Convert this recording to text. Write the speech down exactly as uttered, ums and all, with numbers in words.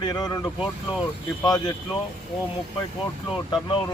ఇరవై రెండు కోట్లు డిపాజిట్లు, ఓ ముప్పై కోట్లు టర్నోవర్.